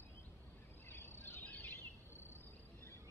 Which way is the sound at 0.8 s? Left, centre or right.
Left.